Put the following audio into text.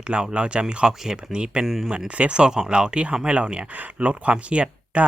เราจะมีขอบเขตแบบนี้เป็นเหมือน safe zone ของเราที่ทำให้เราเนี่ยลดความเครียดได้